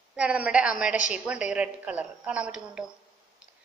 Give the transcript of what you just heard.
ഇതാണ് നമ്മുടെ അമ്മയുടെ ഷേപ്പ് ഉണ്ട്. ഈ റെഡ് കളർ കാണാൻ പറ്റുന്നുണ്ടോ?